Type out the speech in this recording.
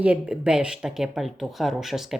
Є беж таке пальто, хороше з.